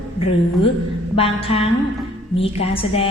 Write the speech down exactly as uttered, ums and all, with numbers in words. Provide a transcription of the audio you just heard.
หรือบางครั้งมีการแสด